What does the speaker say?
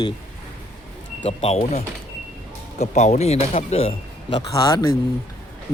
กระเป๋านะ กระเป๋านี่นะครับเด้อ ราคา